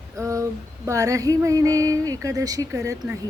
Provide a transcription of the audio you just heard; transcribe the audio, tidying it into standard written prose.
बाराही महिने एकादशी करत नाही.